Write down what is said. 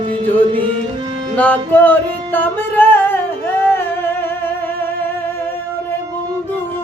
যদি না করিতাম রে ওরে বন্ধু।